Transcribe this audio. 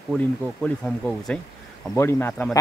कोलिफर्मको ऊ चाहिँ बढी मात्रामा।